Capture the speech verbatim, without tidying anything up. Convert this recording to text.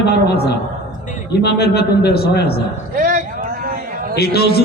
বারো হাজার, ইমামের বেতন দেয় ছয় হাজার। এটাও।